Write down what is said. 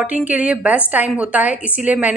Potting के लिए best time होता है, इसीलिए मैंने।